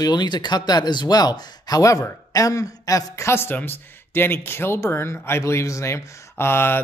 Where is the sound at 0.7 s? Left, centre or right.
Left.